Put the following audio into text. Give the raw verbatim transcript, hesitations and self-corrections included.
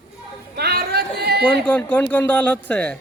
কোন কোন কোন কোন দল হচ্ছে?